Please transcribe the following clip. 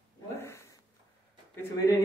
What? Because we didn't.